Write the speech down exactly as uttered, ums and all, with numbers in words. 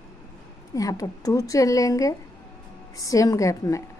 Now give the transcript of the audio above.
यहाँ पर to chain लेंगे, सेम गैप में।